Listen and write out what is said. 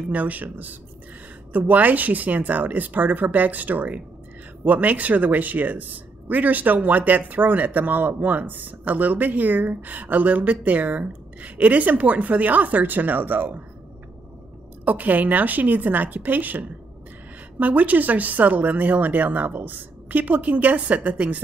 Notions. The why she stands out is part of her backstory. What makes her the way she is. Readers don't want that thrown at them all at once. A little bit here, a little bit there. It is important for the author to know, though. Okay, now she needs an occupation. My witches are subtle in the Hillendale novels. People can guess at the things